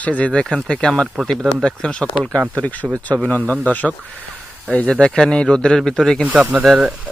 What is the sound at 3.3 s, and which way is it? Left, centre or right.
Speech, left.